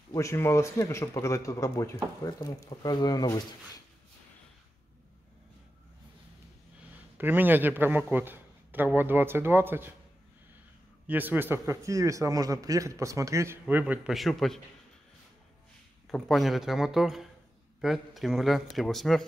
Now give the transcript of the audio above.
Очень мало снега, чтобы показать тут в работе, поэтому показываем на выставке. Применяйте промокод ТРАВА2020. Есть выставка в Киеве, сюда можно приехать, посмотреть, выбрать, пощупать. Компания «Электромотор» 5 3 0 3 8.